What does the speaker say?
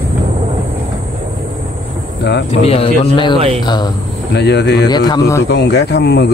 Đó, thì bây giờ con này giờ thì tôi có một ghé thăm.